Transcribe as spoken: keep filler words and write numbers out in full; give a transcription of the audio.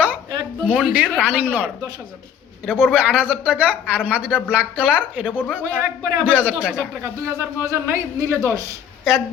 একদম মন্ডির রানিং নর। দশ হাজার। এটা পড়বে আট হাজার টাকা। আর মাদিটা ব্ল্যাক কালার, এটা পড়বে ওই একবারে দুই হাজার টাকা। দশ হাজার টাকা, দুই হাজার হাজার নাই, নিলে দশ। এক।